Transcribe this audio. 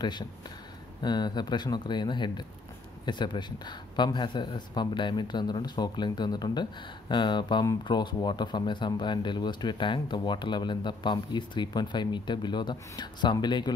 Separation occur ചെയ്യുന്ന head separation. Pump has a pump diameter തന്നിട്ടുണ്ട്, stroke length തന്നിട്ടുണ്ട്. Pump draws water from a sump and delivers to a tank. The water level in the pump is 3.5 meter below the സമ്പിലേക്കുള്ള.